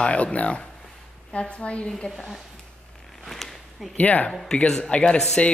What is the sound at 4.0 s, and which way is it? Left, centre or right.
Speech, left.